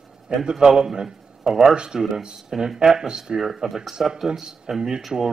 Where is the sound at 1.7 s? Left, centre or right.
Right.